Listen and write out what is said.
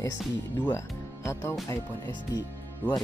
SE 2 atau iPhone SE.